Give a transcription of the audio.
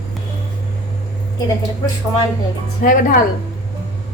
এই দেখো, এটা পুরো সমান হয়ে গেছে। হ্যাঁ, এবার ঢাল।